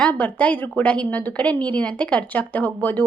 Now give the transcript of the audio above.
ಬರ್ತಾ ಇದ್ರೂ ಕೂಡ ಇನ್ನೊಂದು ಕಡೆ ನೀರಿನಂತೆ ಖರ್ಚಾಗ್ತಾ ಹೋಗ್ಬೋದು.